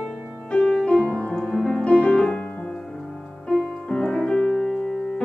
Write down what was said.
(no speech)